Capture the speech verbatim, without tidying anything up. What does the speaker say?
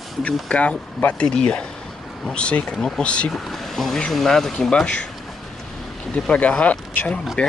De um carro bateria. Não sei, cara, não consigo, não vejo nada aqui embaixo que dê pra agarrar. Deixaram aberto.